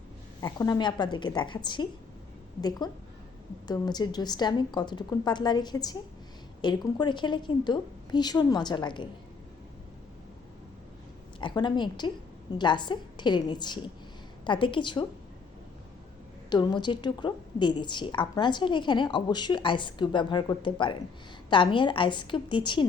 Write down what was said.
এখন আমি আপনাদেরকে দেখাচ্ছি, দেখুন তরমুজের জুসটা আমি কতটুকুন পাতলা রেখেছি। এরকম করে খেলে কিন্তু ভীষণ মজা লাগে। এখন আমি একটি গ্লাসে ঢেলে নিচ্ছি, তাতে কিছু তরমুজের টুকরো দিয়ে দিচ্ছি। আপনারা চাইলে এখানে অবশ্যই আইস কিউব ব্যবহার করতে পারেন, তা আমি আর আইস কিউব দিচ্ছি।